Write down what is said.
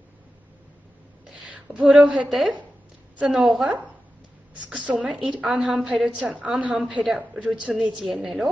Որովհետև ծնողը սկսում է իր անհամբերությունից ելնելով։